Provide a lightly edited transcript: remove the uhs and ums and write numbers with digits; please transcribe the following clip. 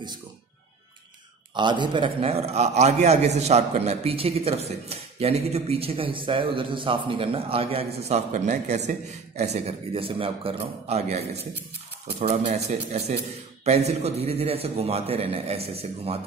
इसको आधे पे रखना है और आगे आगे से शार्प करना है, पीछे की तरफ से, यानी कि जो पीछे का हिस्सा है उधर से साफ नहीं करना, आगे आगे से साफ करना है। कैसे? ऐसे करके, जैसे मैं अब कर रहा हूँ आगे आगे से। तो थोड़ा मैं ऐसे ऐसे पेंसिल को धीरे धीरे ऐसे घुमाते रहना है, ऐसे ऐसे घुमाते।